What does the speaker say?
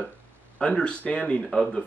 Understanding of the